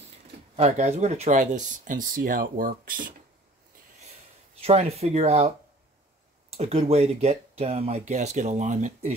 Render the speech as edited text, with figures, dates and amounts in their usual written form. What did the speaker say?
All right, guys, we're going to try this and see how it works. Just trying to figure out a good way to get my gasket alignment.